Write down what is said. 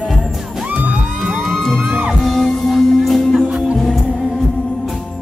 ที่เธอทำมัน